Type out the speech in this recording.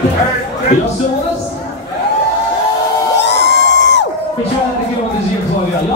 Y'all still with us? We try that again with this earplug out.